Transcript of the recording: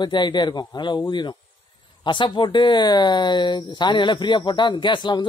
உற்பத்தி ஆகிட்டே இருக்கும். அதனால் ஊதிடும். அசை போட்டு சாணி நல்லா ஃப்ரீயாக போட்டால் அந்த கேஸ்லாம் வந்து.